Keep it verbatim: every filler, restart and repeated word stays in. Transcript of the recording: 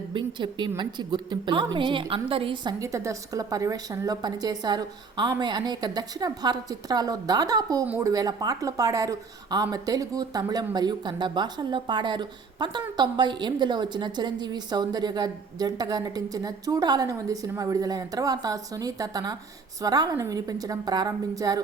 Dubbing చెప్పి మంచి గుర్తింపు ఆమె అందరి సంగీత దర్శకుల పర్యవేక్షణలో పనిచేశారు. ఆమె అనేక దక్షిణ భారత చిత్రాల్లో దాదాపు మూడు వేల పాటలు పాడారు. ఆమె తెలుగు, తమిళం మరియు కన్నడ భాషల్లో పాడారు. పంతొమ్మిది వందల తొంభై ఎనిమిదిలో వచ్చిన చిరంజీవి సౌందర్యగా జంటగా నటించిన చూడాలని ఉంది సినిమా విడుదలైన తర్వాత సునీత తన స్వరాలను వినిపించడం ప్రారంభించారు.